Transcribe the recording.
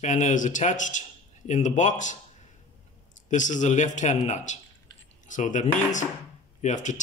Spanner is attached in the box. This is a left-hand nut. So that means you have to